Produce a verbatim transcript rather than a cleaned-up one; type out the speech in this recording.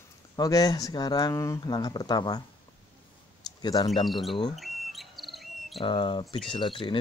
Oke, sekarang langkah pertama kita rendam dulu uh, biji seledri ini.